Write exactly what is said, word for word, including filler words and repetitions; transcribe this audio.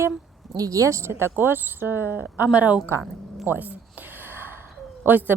є ще також амераукани. Ось. Ось це.